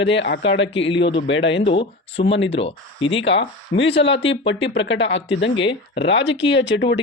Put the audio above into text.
ಅಖಾಡಕ್ಕೆ ಇಳಿಯೋದು ಬೇಡ ಎಂದು ಸುಮ್ಮನಿದ್ರು. ಇದೀಗ ಮೀಸಲಾತಿ ಪಟ್ಟಿ ಪ್ರಕಟ ಆಗ್ತಿದ್ದಂಗೆ ರಾಜಕೀಯ ಚಟುವಟಿಕೆ.